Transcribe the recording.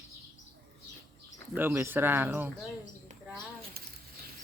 ដើមវាស្រាល។ ដើមវាស្រាល។